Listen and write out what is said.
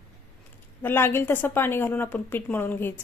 लागेल तसं पाणी घालून आपण पीठ मळून घ्यायचं.